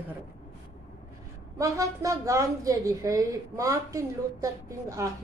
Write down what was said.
மகாத்மா காந்தியடிகள், Martin Luther king.